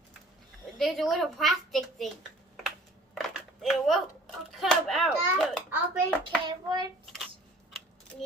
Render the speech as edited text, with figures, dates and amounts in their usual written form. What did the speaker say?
There's a little plastic thing. It won't come out. Open carrots.